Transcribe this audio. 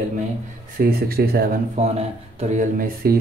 Realme C67 phone है। तो Realme C।